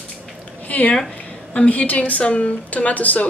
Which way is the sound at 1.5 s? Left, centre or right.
Left.